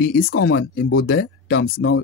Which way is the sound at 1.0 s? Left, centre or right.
Left.